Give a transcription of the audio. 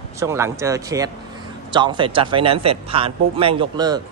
ช่วงหลังเจอเคส จองเสร็จจัดไฟแนนซ์เสร็จผ่านปุ๊บแม่งยกเลิก